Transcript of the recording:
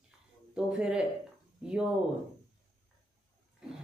तो फिर यो।